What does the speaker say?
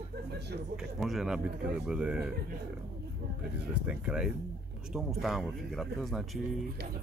Как може една битка да бъде предизвестен край? Щом оставам в играта, значи.